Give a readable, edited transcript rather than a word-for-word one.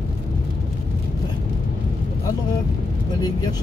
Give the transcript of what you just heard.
Und andere überlegen jetzt